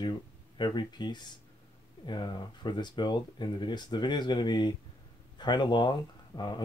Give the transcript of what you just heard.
Do every piece for this build in the video. So the video is going to be kind of long. I'm